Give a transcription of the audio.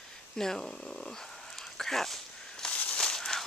No. Crap.